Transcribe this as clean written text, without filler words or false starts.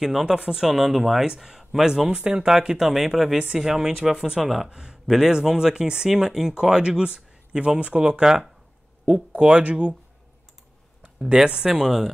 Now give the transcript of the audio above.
Que não está funcionando mais, mas vamos tentar aqui também para ver se realmente vai funcionar. Beleza? Vamos aqui em cima em códigos e vamos colocar o código dessa semana.